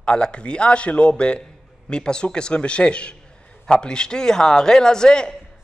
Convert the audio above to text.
על הקביעה שלו מפסוק 26. הפלישתי הערל הזה.